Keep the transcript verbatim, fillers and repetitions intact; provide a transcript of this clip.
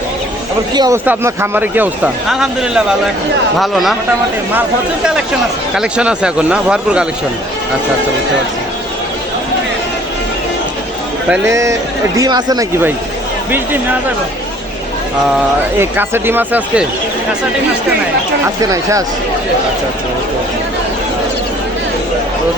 আবার কি অবস্থা আপনার খামারে, কি অবস্থা? আলহামদুলিল্লাহ ভালো এখন। ভালো না? মোটামুটি মাল প্রচুর কালেকশন আছে। কালেকশন আছে এখন না, ভরপুর কালেকশন। আচ্ছা আচ্ছা, বুঝতে পারছি। তাহলে ডিম আছে নাকি ভাই? বিশ দিন নেওয়া যাবে। আহ, এ কাঁচা ডিম আছে আজকে? কাঁচা ডিম আজকে নাই। আজকে নাই, শেষ। আচ্ছা আচ্ছা, বুঝতে পারছি। তো।